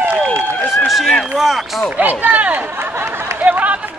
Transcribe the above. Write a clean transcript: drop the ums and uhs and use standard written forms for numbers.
This machine rocks. Oh. It does. It rocks.